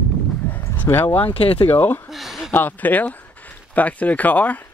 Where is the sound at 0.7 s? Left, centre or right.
Left.